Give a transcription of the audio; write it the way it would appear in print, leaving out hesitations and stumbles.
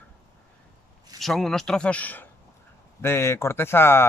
Son unos trozos de corteza